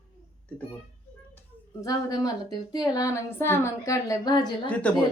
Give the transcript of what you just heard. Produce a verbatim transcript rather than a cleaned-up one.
तिथं बोल. जाऊ दे मला ते तेल आणा, मी सामान काढलंय भाजीला. तिथं बोल.